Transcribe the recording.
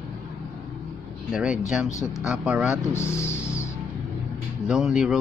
The Red Jumpsuit Apparatus, Lonely Road.